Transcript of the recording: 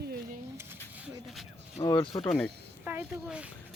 ওর ছোট অনেক। তাই তো।